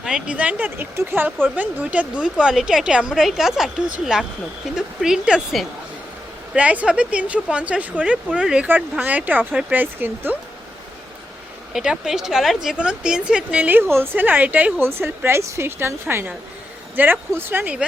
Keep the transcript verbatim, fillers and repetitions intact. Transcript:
মানে ডিজাইনটা একটু খেয়াল করবেন, দুইটা দুই কোয়ালিটি, একটা এমব্রয়ডারি কাজ, একটা হচ্ছে লাখনৌ, কিন্তু প্রিন্টটা সেম। প্রাইস হবে তিনশো পঞ্চাশ করে, পুরো রেকর্ড ভাঙা একটা অফার প্রাইস কিন্তু। এটা পেস্ট কালার, যে কোনো তিন সেট নিলেই হোলসেল, আর এটাই wholesale price fixed and final. যারা খুচরা নেবেন।